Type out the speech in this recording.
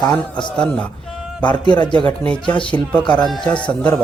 स्थान असताना भारतीय राज्यघटनेच्या शिल्पकारांच्या संदर्भात.